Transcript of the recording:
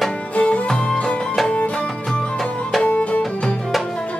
(no speech)